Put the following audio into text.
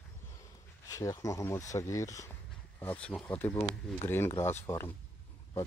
Sheikh Mohammad Saghir आपसे मुखातिब हूँ, green grass farm.